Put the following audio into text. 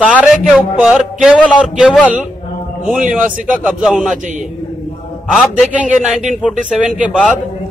सारे के ऊपर केवल और केवल मूल निवासी का कब्जा होना चाहिए। आप देखेंगे 1947 के बाद।